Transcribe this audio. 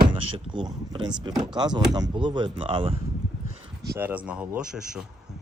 На щитку, в принципі, показував, там було видно, але ще раз наголошую, що